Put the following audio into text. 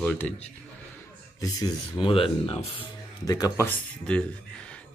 Voltage. This is more than enough. The capacity, the